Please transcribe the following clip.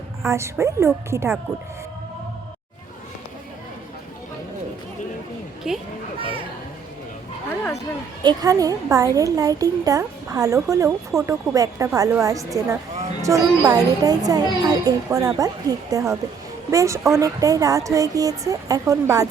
আসবে লক্ষ্মী ঠাকুর। কি? এখানে বাইরের লাইটিংটা ভালো হলেও ফটো খুব একটা ভালো আসছে না। চলুন বাইরেটাই যাই, আর এরপর আবার ফিরতে হবে। বেশ অনেকটাই রাত হয়ে গিয়েছে, এখন বাজে।